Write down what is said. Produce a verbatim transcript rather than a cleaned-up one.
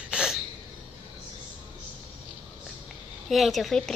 Gente, eu fui presa.